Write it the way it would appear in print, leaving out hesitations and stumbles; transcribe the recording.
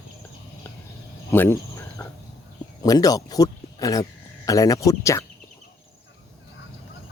เหมือนดอกพุธอะไรนะพุธจักร